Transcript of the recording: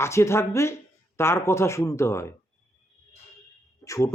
কাছে থাকবে তার কথা শুনতে হয়। ছোট।